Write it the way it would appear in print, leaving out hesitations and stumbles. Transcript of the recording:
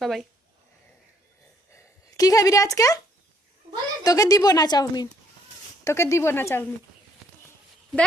সবাই। কি খাবি রে আজকে? তোকে দিব না চাউমিন, তোকে দিব না চাউমিন।